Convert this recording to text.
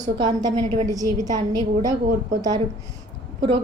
సుఖాంతమైనటువంటి జీవితాన్ని కూడా కోల్పోతారు.